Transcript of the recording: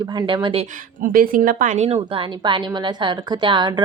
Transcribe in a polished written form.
भांड्यामध्ये बेसिंगला पाणी नव्हतं आणि पाणी मला सारखं त्या.